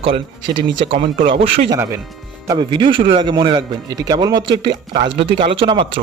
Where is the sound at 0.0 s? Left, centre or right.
Right.